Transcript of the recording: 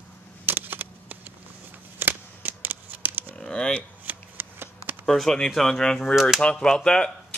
Alright. First one needs to engine, we already talked about that.